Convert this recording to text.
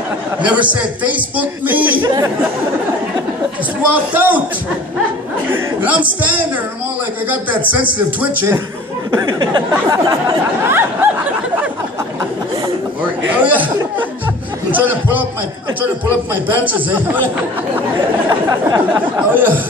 Never said Facebook me. Just walked out. And I'm standing there and I'm all like, I got that sensitive twitch, eh? Oh yeah. I'm trying to pull up my pants, eh? Oh yeah. Oh yeah.